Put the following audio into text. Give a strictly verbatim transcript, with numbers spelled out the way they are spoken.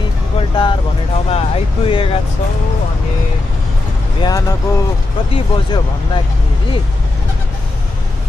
पिपलटार भन्ने ठाउँमा आइपुगेका छौँ। अनि बिहानको कति बज्यो भन्दाखेरि।